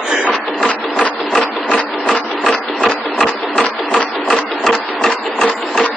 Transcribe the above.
(no speech)